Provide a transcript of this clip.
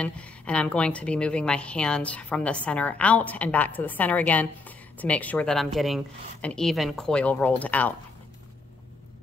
And I'm going to be moving my hand from the center out and back to the center again to make sure that I'm getting an even coil rolled out.